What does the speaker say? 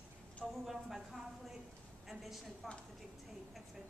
Overwhelmed by conflict, ambition fought to dictate expectations.